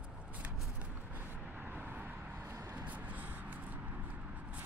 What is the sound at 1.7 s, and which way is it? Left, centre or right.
Vehicle, right.